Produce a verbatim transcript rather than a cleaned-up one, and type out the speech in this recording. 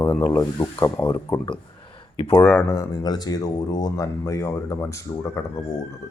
എന്നുള്ളൊരു ദുഃഖം അവർക്കുണ്ട്. ഇപ്പോഴാണ് നിങ്ങൾ ചെയ്ത ഓരോ നന്മയും അവരുടെ മനസ്സിലൂടെ കടന്നു പോകുന്നത്.